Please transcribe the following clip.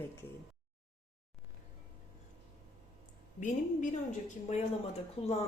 Ekleyin. Benim bir önceki mayalamada kullandığım